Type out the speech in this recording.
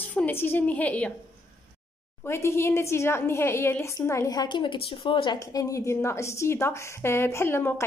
شوفوا النتيجة النهائية، وهذه هي النتيجة النهائية اللي حصلنا عليها. كما كتشوفوا رجعت الانية ديالنا جديدة بحال ما وقع.